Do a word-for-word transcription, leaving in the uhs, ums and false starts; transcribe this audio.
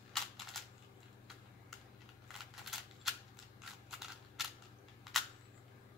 (no speech)